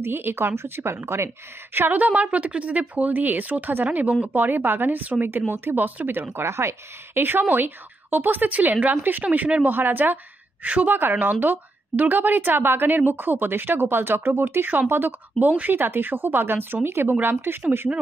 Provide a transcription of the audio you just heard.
দিয়ে এই কর্মসূচি পালন করেন। সারদা মার প্রতিকৃতিতে ফুল দিয়ে শ্রদ্ধা জানান এবং পরে বাগানের শ্রমিকদের মধ্যে বস্ত্র বিতরণ করা হয়। এই সময় উপস্থিত ছিলেন রামকৃষ্ণ মিশনের মহারাজা শুভাকারানন্দ, দুর্গাবাড়ি চা বাগানের মুখ্য উপদেষ্টা গোপাল চক্রবর্তী, সম্পাদক বংশী তাঁতি সহ বাগান শ্রমিক এবং রামকৃষ্ণ মিশনের।